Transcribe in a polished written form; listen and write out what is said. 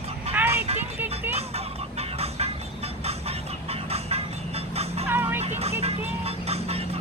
Ari, king, king, king. Ari, king, king, king.